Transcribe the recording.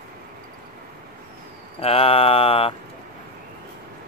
Ah.